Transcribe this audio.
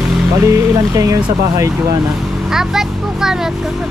Bali, ilan kayo ngayon sa bahay, Joanna? Apat po kami.